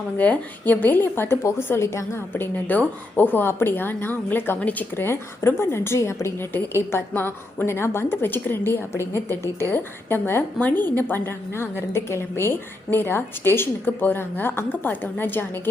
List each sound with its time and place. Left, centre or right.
0.2 s a woman's voice: left
7.1 s a woman's voice: left